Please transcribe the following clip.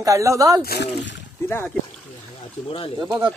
काढला होता. हे बघा.